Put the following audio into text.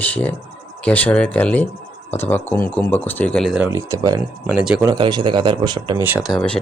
মিশিয়ে কেশরের কালি অথবা কুমকুম বা কস্তুরী কালি দ্বারাও লিখতে পারেন। মানে যে কোনো কালির সাথে গাধার প্রস্রাবটা মেশাতে হবে।